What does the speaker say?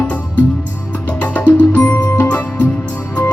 (no speech)